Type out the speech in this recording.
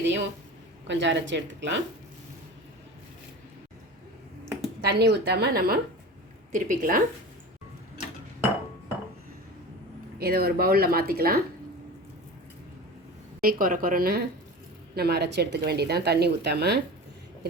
இதையும் கொஞ்சம் அரைச்சி எடுத்துக்கலாம். தண்ணி ஊற்றாமல் நம்ம திருப்பிக்கலாம். இதை ஒரு பவுலில் மாற்றிக்கலாம். கொர கொரன்னு நம்ம அரைச்சி எடுத்துக்க வேண்டியதுதான், தண்ணி ஊற்றாமல்.